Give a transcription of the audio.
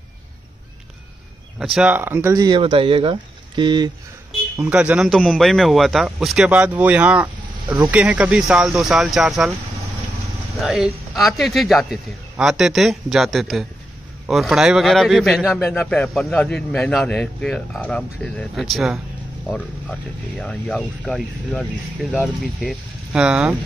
अच्छा अंकल जी, ये बताइएगा कि उनका जन्म तो मुंबई में हुआ था, उसके बाद वो यहाँ रुके हैं कभी, साल, 2 साल, 4 साल? नहीं, आते थे जाते थे। आते थे जाते थे। और पढ़ाई वगैरह भी? महीना महीना 15 दिन महीना रह के आराम से रहते थे और आते थे यहाँ, या उसका रिश्तेदार भी थे। हाँ।